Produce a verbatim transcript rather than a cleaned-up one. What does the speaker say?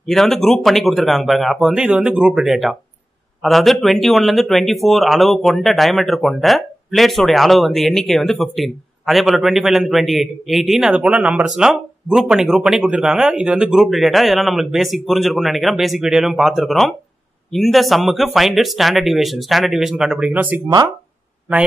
இதை வந்து குரூப் பண்ணி கொடுத்துருக்காங்க பாருங்க. அப்போ வந்து இது வந்து குரூப் டேட்டா. அதாவது டுவெண்ட்டி ஒன்ல இருந்து டுவெண்ட்டி ஃபோர் அளவு கொண்ட டயமீட்டர் கொண்ட பிளேட்ஸோட அளவு வந்து எண்ணிக்கை வந்து பிப்டீன். அதே போல டுவெண்ட்டி ஃபைவ்ல இருந்து twenty eight eighteen. அது போல நம்பர்ஸ்லாம் குரூப் பண்ணி குரூப் பண்ணி கொடுத்துருக்காங்க. இது வந்து குரூப் டேட்டா. இதெல்லாம் நம்மளுக்கு பேசிக் புரிஞ்சிருக்கும்னு நினைக்கிறேன். பேசிக் வீடியோலையும் பார்த்துருக்கிறோம். இந்த சம்முக்கு find it standard deviation. Standard deviation கண்டுபிடிக்கணும். சிக்மா. நான்.